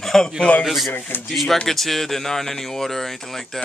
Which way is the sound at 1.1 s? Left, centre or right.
Left.